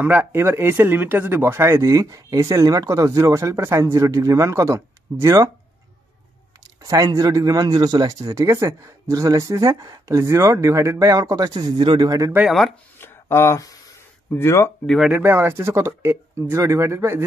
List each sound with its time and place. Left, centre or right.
0.0 s speech: right
6.8 s speech: right
11.8 s a man's voice: right
12.4 s speech: centre
13.0 s a sound: left
14.3 s speech: left
15.2 s speech: right